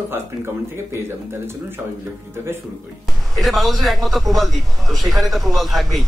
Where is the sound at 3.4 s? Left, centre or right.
Centre.